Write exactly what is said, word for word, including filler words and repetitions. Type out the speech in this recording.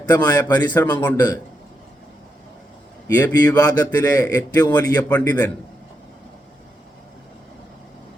ശക്തമായ പരിശ്രമം കൊണ്ട് എ പി വിഭാഗത്തിലെ ഏറ്റവും വലിയ പണ്ഡിതൻ.